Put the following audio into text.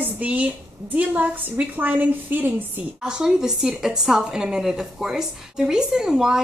Is the Deluxe Reclining Feeding Seat. I'll show you the seat itself in a minute, of course. The reason why